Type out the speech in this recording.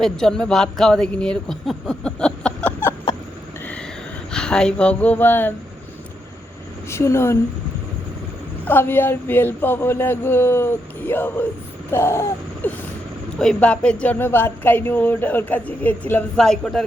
জন্মে ভাত খাওয়া দেখিনি এরকম। হাই ভগবান। শুনুন, আমি আর বেল পাবো না গো, কী অবস্থা। ওই বাপের জন্মে ভাত খাইনি, ওর কাছে গিয়েছিলাম সাইকোটার।